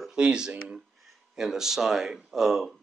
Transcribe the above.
Pleasing in the sight of